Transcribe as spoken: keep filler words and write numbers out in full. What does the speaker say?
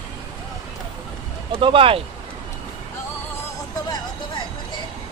欧多拜。哦哦哦，欧多拜，欧多拜，快点。